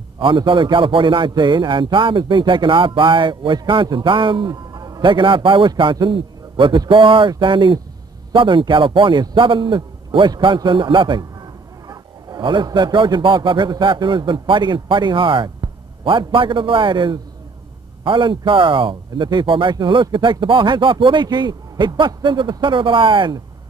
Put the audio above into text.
On the Southern California 19, and time is being taken out by Wisconsin. Time taken out by Wisconsin with the score standing Southern California 7, Wisconsin nothing. Well, this Trojan ball club here this afternoon has been fighting and fighting hard. Wide flanker to the right is Harlan Carl in the T formation. Haluska takes the ball, hands off to Amici. He busts into the center of the line.